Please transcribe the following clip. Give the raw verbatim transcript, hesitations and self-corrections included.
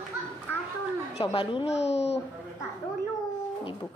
Coba dulu. Tak dulu. Dibuka.